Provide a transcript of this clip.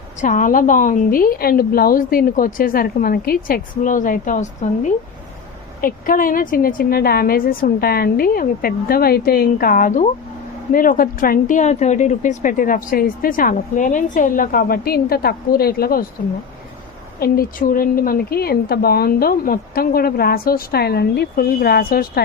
చాలా బాగుంది. And blouse దీనికి వచ్చేసరికి మనకి చెక్స్ బ్లౌజ్ అయితే వస్తుంది. ఎక్కడైనా చిన్న చిన్న డ్యామేజెస్ ఉంటాయండి, అవి పెద్దవి అయితే ఏం కాదు. మీరు ఒక 20 ఆర్ 30 రూపీస్ పెట్టి రఫ్ చేయిస్తే చాలా. క్లియరెన్స్ సేల్లో కాబట్టి ఇంత తక్కువ రేట్లకు వస్తున్నాయి. అండ్ ఇది చూడండి, మనకి ఎంత బాగుందో. మొత్తం కూడా బ్రాసో స్టైల్ అండి, full brasso style.